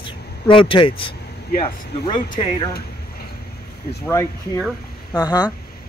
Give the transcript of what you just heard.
Rotates. Yes, the rotator is right here. Uh-huh.